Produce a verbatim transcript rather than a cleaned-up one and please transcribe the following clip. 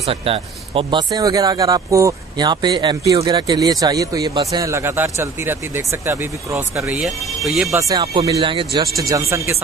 सकता है। और बसें वगैरह अगर आपको यहाँ पे एमपी वगैरह के लिए चाहिए तो ये बसें लगातार चलती रहती है, देख सकते हैं अभी भी क्रॉस कर रही है। तो ये बसें आपको मिल जाएंगे जस्ट जंक्शन के।